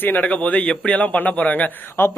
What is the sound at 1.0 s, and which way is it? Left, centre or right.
Speech, left.